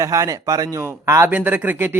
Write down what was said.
രഹാനെ പറഞ്ഞു. ആഭ്യന്തര ക്രിക്കറ്റിൽ.